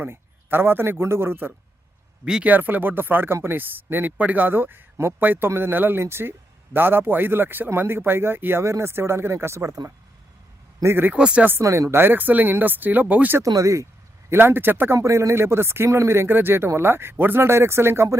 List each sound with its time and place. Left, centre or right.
0.0 s speech: right
2.2 s speech: centre
2.5 s speech: right
10.8 s speech: right
11.1 s speech: centre
11.6 s speech: right
13.4 s speech: right
14.3 s speech: right
14.9 s speech: right